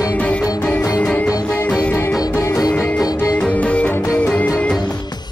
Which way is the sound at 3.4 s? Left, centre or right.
Centre.